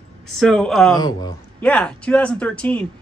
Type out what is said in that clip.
So, oh well. Yeah, 2013.